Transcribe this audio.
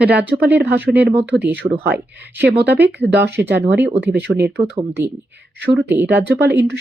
রাজ্যপালের ভাষণের মধ্য দিয়ে শুরু হয়। সে মোতাবেক 10 জানুয়ারি অধিবেশনের প্রথম দিন শুরুতেই রাজ্যপাল।